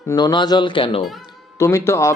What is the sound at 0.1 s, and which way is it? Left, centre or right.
Speech, left.